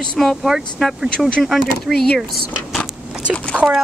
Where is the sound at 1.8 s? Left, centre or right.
Centre.